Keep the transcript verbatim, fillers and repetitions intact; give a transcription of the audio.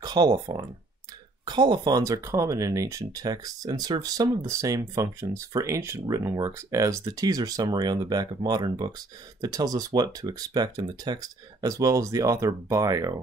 Colophon. Colophons are common in ancient texts and serve some of the same functions for ancient written works as the teaser summary on the back of modern books that tells us what to expect in the text, as well as the author bio.